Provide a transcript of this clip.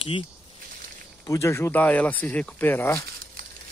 Aqui, pude ajudar ela a se recuperar.